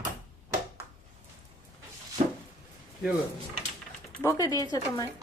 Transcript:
কি হলো? বকে দিয়েছে তোমায়।